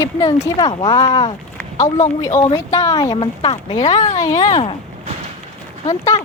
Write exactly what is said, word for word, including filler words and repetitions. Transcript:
ลิปหนึ่งที่แบบว่า เอาลงวีโอไม่ได้อะมันตัดไม่ได้อะ มันตัด